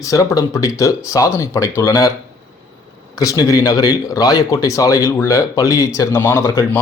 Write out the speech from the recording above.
சிறப்பிடம் பிடித்து சாதனை படைத்துள்ளனர். கிருஷ்ணகிரி நகரில் ராயக்கோட்டை சாலையில் உள்ள பள்ளியைச் சேர்ந்த மாணவர்கள்.